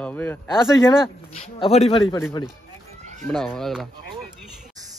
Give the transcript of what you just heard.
ऐसा ही है ना। फड़ी फड़ी फड़ी फड़ी बनाओ अगला।